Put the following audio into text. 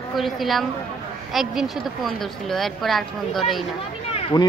করেছিলাম, একদিন শুধু ফোন ধরছিল, এরপর আর ফোন ধরেই না। উনি।